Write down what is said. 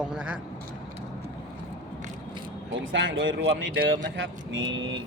นะฮะ โครงสร้างโดยรวมนี่เดิมนะครับ มี